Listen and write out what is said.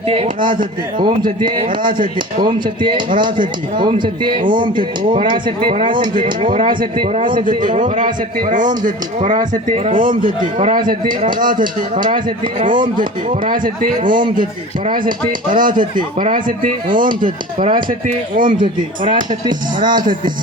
Parasakthi. Om Shakti. Parasakthi. Om Shakti. Parasakthi. Om Shakti. Om Shakti. Parasakthi, Parasakthi, Parasakthi, Parasakthi, Parasakthi. Om Shakti. Parasakthi. Om Shakti. Parasakthi. Parasakthi. Om Shakti. Parasakthi. Parasakthi. Parasakthi. Parasakthi. Om Shakti. Parasakthi. Om Shakti. Parasakthi. Parasakthi. Parasakthi.